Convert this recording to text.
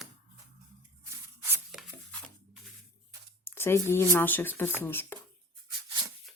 Це дії наших спецслужб.